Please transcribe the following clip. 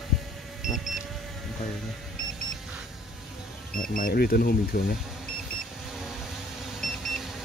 Đây, quay nhé. Đấy, máy return home bình thường nhé.